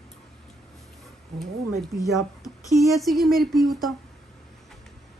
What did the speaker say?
اوہ میری پیزا بھکھی اے سیگی میری پیو تاں۔